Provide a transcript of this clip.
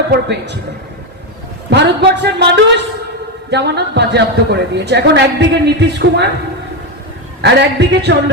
ওপর পেয়েছিল। ভারতবর্ষের মানুষ জামানত বাজেয়াপ্ত করে দিয়েছে। এখন একদিকে নীতিশ কুমার আর একদিকে।